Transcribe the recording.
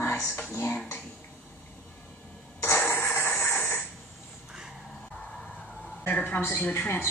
Nice Chianti. Senator promises you a transfer.